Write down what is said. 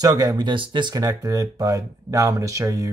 So again, we just disconnected it, but now I'm going to show you